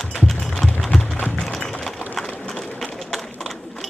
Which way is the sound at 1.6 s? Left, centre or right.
Centre.